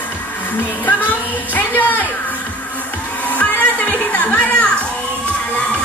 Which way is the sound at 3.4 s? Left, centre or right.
Left.